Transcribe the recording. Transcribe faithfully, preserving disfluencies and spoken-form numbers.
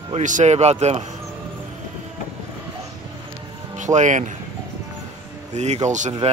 What do you say about them playing the Eagles in Vancouver?